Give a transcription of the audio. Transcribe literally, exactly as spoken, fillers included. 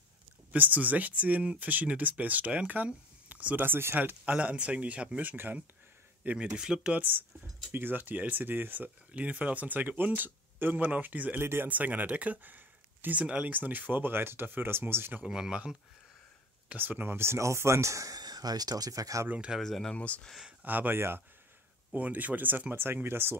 bis zu sechzehn verschiedene Displays steuern kann, sodass ich halt alle Anzeigen, die ich habe, mischen kann. Eben hier die Flipdots, wie gesagt die L C D-Linienverlaufsanzeige und irgendwann auch diese L E D-Anzeigen an der Decke. Die sind allerdings noch nicht vorbereitet dafür, das muss ich noch irgendwann machen. Das wird nochmal ein bisschen Aufwand, weil ich da auch die Verkabelung teilweise ändern muss. Aber ja, und ich wollte jetzt einfach mal zeigen, wie das so